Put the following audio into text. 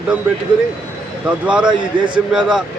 అడ్డం పెట్టుకుని తద్వారా ఈ దేశం మీద.